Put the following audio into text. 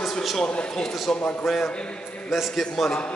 This with y'all, I'm gonna post this on my gram. Let's get money.